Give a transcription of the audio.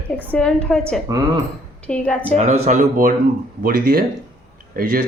Excellent হয়েছে। ঠিক আছে। ঢ্যাঁড়স আলু বড়ি দিয়ে এই যে।